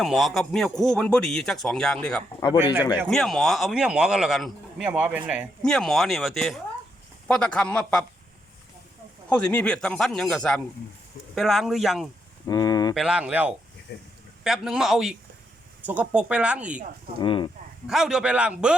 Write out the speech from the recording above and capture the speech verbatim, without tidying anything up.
หมอกับเมียครูมันบ่ดีจักสองอย่างเด้ครับ เอาบ่ดีจังได เมียหมอเอาเมียหมอกันแล้วกัน เมียหมอเป็นไง เมียหมอนี่ว่าติพอตะคำมาปรับเขาสิมีเพศสัมพันธ์หยังก็ซ้ำไปล้างหรือยัง อืม ไปล้างแล้ว แป๊บหนึ่งมาเอาอีก สกปรกไปล้างอีก อืม ข้าวเดียวไปล้างเบิ